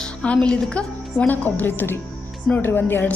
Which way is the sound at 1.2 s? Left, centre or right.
Left.